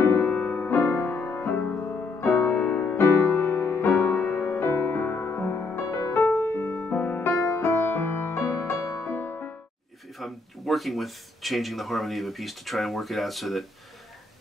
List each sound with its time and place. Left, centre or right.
0.0 s music: left
10.1 s speech: centre